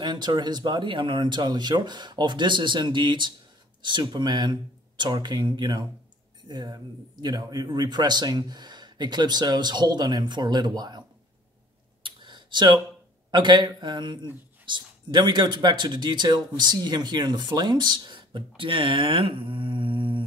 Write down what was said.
Enter his body. I'm not entirely sure. Of this is indeed Superman talking, repressing Eclipso's hold on him for a little while. So, okay, and then we go back to the detail. We see him here in the flames, but then...